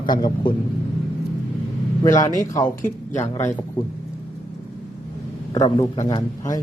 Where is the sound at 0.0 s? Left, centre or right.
Centre.